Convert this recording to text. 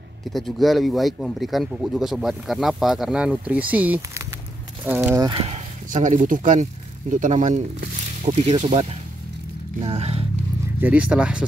Kita juga lebih baik memberikan pupuk juga sobat. Karena apa? Karena nutrisi sangat dibutuhkan untuk tanaman kopi kita sobat. Nah, jadi setelah